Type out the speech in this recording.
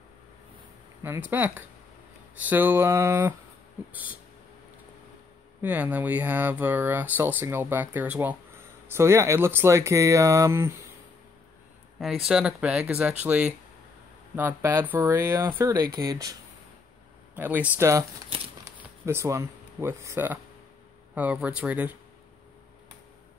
And it's back. So, oops. Yeah, and then we have our cell signal back there as well. So yeah, it looks like a anti-static bag is actually not bad for a Faraday cage. At least this one with however it's rated.